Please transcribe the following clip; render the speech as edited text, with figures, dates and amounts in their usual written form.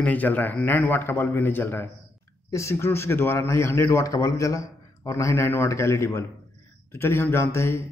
नहीं जल रहा है, 9 वाट का बल्ब भी नहीं जल रहा है। इस सिंक्रोनस के द्वारा ना ही 100 वाट का बल्ब जला और ना ही 9 वाट का LED bulb. तो चलिए हम जानते हैं।